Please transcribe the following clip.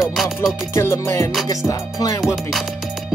My flow can kill a man, nigga, stop playing with me.